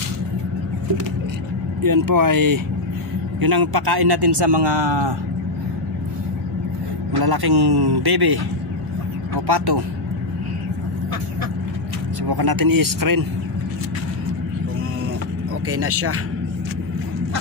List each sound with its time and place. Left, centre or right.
1.8 s a man's voice: right
7.1 s a man's voice: right
9.5 s a man's voice: right
12.3 s a man's voice: right
15.7 s speech: right